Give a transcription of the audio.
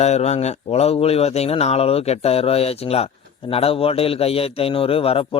ரூபாங்க. உழவு கூலி பார்த்தீங்கன்னா 4 அளவுக்கு 8000 ரூபாய் ஆச்சுங்களா. நடவு போட்டைகளுக்கு 5500, வரப்பு.